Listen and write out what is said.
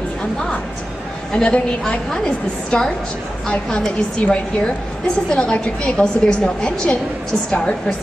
Be unlocked. Another neat icon is the start icon that you see right here. This is an electric vehicle, so there's no engine to start for.